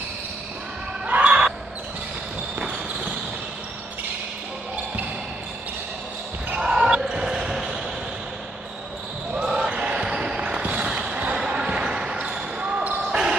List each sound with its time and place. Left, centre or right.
1.0 s basketball bounce: right
6.6 s basketball bounce: centre
9.3 s basketball bounce: centre